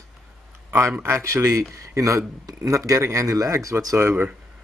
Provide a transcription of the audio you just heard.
I'm actually, you know, not getting any lags whatsoever.